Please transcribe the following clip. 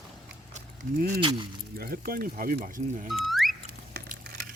야, 햇반이 밥이 맛있네.